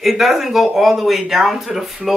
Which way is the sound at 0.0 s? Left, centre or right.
Centre.